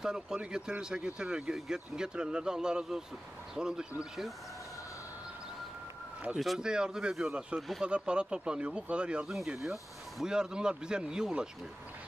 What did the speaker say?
Tane koli getirirse getirir, getirenlerden Allah razı olsun. Onun dışında bir şey yok. Ya sözde yardım ediyorlar. Bu kadar para toplanıyor, bu kadar yardım geliyor. Bu yardımlar bize niye ulaşmıyor?